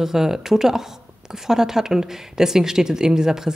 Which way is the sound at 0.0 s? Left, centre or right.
Centre.